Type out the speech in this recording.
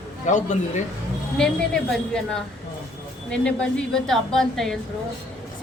ಯಾವತ್ತು ಬಂದಿದ್ರಿ? ನಿನ್ನೆನೆ ಬಂದ್ವಿ ಅಣ್ಣ. ನಿನ್ನೆ ಬಂದು ಇವತ್ತು ಹಬ್ಬ ಅಂತ ಹೇಳಿದ್ರು.